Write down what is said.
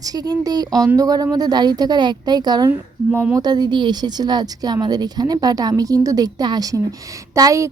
আজকে কিন্তু এই অন্ধকারের মধ্যে দাঁড়িয়ে থাকার একটাই কারণ, মমতা দিদি এসেছিলো আজকে আমাদের এখানে, বাট আমি কিন্তু দেখতে আসিনি, তাই।